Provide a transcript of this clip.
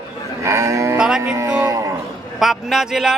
তারা কিন্তু পাবনা জেলার।